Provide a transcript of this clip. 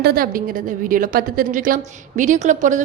அப்படிங்கிறத வீடியோவில் பார்த்து தெரிஞ்சுக்கலாம். வீடியோக்குள்ளே போகிறது.